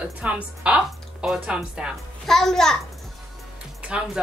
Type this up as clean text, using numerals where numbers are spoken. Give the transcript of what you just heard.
A thumbs up or a thumbs down? Thumbs up. Thumbs up.